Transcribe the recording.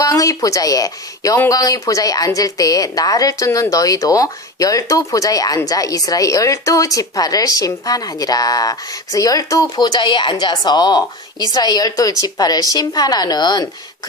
영광의 보좌에 앉을 때에 나를 쫓는 너희도 12 보좌에 앉아 이스라엘 12지파를 심판하니라. 그래서 12 보좌에 앉아서 이스라엘 12지파를 심판하는.